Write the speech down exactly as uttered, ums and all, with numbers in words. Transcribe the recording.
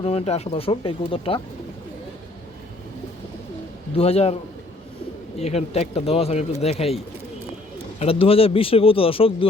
টুর্নামেন্টে আসা দর্শক। এই কবুতরটা দু হাজার, এখানে ট্যাগটা দেওয়া আছে, আমি একটু দেখাই। এটা দু হাজার বিশের কবুতর দর্শক। দু।